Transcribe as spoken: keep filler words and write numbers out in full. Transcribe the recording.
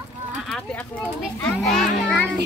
Ate ako. Mm.